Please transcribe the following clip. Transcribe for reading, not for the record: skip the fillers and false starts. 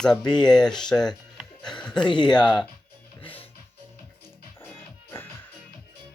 Zabiję jeszcze. Ja.